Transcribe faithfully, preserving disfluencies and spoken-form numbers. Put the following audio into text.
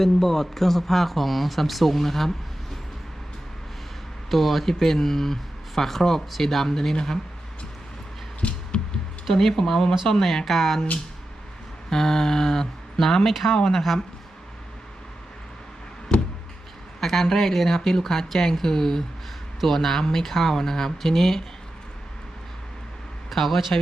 เป็นบอร์ดเครื่องซักผ้าของ Samsung นะครับ ตัวที่เป็นฝาครอบสีดำตัวนี้นะครับ ตัวนี้ผมเอามาซ่อมในอาการ น้ำไม่เข้านะครับ อาการแรกเลยนะครับที่ลูกค้าแจ้งคือตัวน้ำไม่เข้านะครับ ทีนี้ เขาก็ใช้